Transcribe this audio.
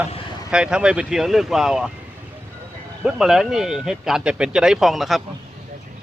ถ่ายทำไว้เป๋นตี้ระลึกว่า บึดมะแลงนี่เหตุก๋ารณ์จะเป๋นจาใดพ่องนะครับ